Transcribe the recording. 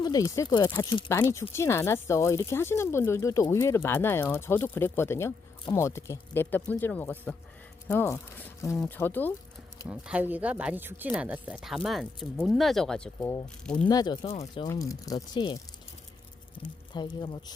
분들 있을 거예요. 다 많이 죽진 않았어. 이렇게 하시는 분들도 또 의외로 많아요. 저도 그랬거든요. 어머, 어떡해. 냅다 분질러 먹었어. 그래서 저도 다육이가 많이 죽진 않았어요. 다만 좀 못 놔줘가지고, 못 놔줘서 좀 그렇지. 다육이가 뭐.